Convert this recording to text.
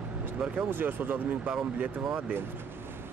Este barco é um museu, as pessoas ao domingo pagam um bilhete e vão lá dentro.